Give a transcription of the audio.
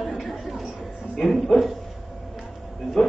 Hear me? Good? Good?